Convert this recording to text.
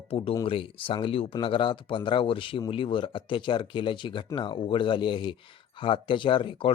बापू डोंगरे. सांगली उपनगरात 15 वर्षीय मुलीवर अत्याचार केल्याची घटना उघड झाली आहे. हा अत्याचार रेकॉर्ड.